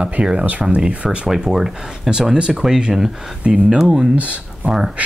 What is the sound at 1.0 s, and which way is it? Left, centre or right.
Speech, centre.